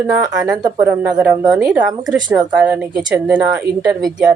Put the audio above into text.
అనంతపురం నగరంలోని రామకృష్ణ కాలనీకి చెందిన ఇంటర్ విద్యార్థి.